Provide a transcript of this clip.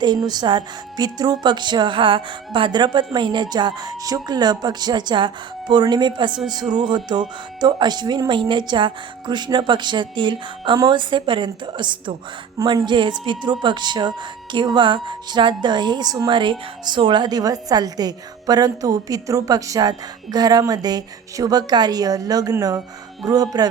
पितृपक्ष हा भाद्रपद महिन्याच्या शुक्ल पक्षाच्या पौर्णिमेपासून सुरू होतो. तो अश्विन महिन्याच्या कृष्ण पक्षातील अमावस्येपर्यंत असतो. म्हणजेच पितृपक्ष किंवा श्राद्ध हे सुमारे 16 दिवस चालते. परंतु पितृपक्षात घरामध्ये शुभकार्य, लग्न, गृहप्रवेश.